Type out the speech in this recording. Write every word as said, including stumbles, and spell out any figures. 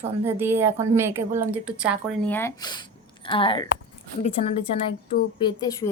সন্ধ্যা দিয়ে এখন মেয়েকে বললাম যে একটু চা করে নিয়ে আয়, আর বিছানা টিছানা একটু পেতে শুয়ে।